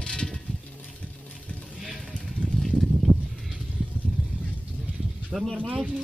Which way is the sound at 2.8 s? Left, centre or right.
Centre.